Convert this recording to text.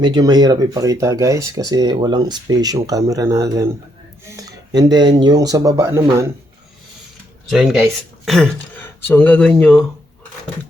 Medyo mahirap ipakita, guys, kasi walang space yung camera natin. And then yung sa baba naman. So yun, guys. So ang gagawin nyo,